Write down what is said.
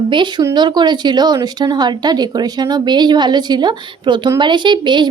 বেশ সুন্দর করেছিল অনুষ্ঠান হলটা, ডেকোরেশনও বেশ ভালো ছিল। প্রথমবার এসেই বেশ।